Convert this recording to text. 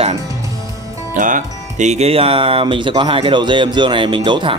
Đó, thì cái mình sẽ có hai cái đầu dây âm dương này mình đấu thẳng.